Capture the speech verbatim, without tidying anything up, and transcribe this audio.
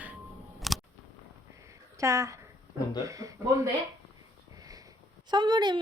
자, 뭔데? 뭔데? 선물입니다.